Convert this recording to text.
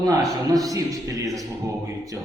Наші, у нас всі вчителі заслуговують цього.